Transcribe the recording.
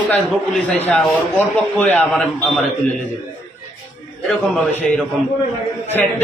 আসবো, পুলিশ আইসা ওর পক্ষ হয়ে আমারে তুলে নিয়ে যাবে, এরকম ভাবে সে এরকম থ্রেট।